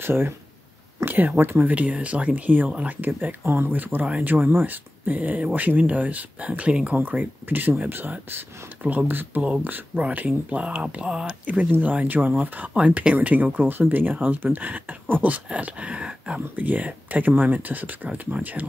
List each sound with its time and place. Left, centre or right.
0.0 s speech: right
3.1 s speech: right; by 7.0 s centre
7.0 s speech: right; by 11.3 s centre
11.7 s speech: right